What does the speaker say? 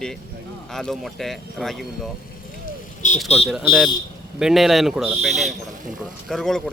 ಹಾಲು, ಮೊಟ್ಟೆ, ರಾಗಿ ಹುಲ್ಲು. ಎಷ್ಟು ಕೊಡ್ತೀರಾ? ಅಂದರೆ ಬೆಣ್ಣೆ ಎಲ್ಲ ಏನು ಕೊಡಲ್ಲ? ಬೆಣ್ಣೆ ಏನು ಕೊಡಲ್ಲ. ಏನು ಕೊಡಲ್ಲ. ಕರುಗಳು.